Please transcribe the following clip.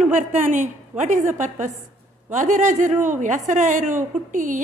ಬರ್ತಾನೆ? What is the purpose? ವಾದಿರಾಜರು ವ್ಯಾಸರಾಯರು ಹುಟ್ಟಿ.